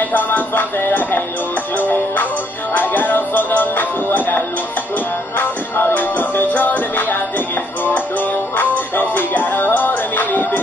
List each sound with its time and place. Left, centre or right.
0.1 s music: left